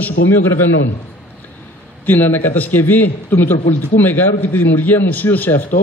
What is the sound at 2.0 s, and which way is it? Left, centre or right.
A man's voice, left.